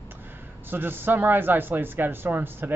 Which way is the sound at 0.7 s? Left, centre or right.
Right.